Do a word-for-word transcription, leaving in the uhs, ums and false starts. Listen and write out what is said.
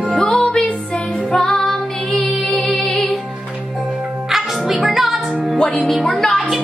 You'll be safe from me. Actually, we're not. What do you mean we're not?